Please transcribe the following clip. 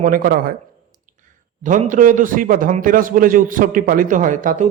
মনে করা হয়। ধনত্রয়োদশী বা ধনতেরাস বলে যে উৎসবটি পালিত হয় তাতেও